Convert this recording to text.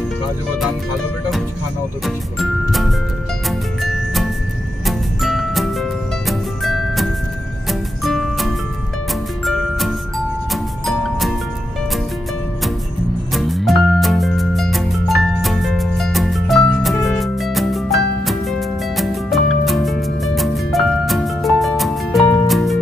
काजू बादाम खा लो बेटा, कुछ खाना हो तो किसी को।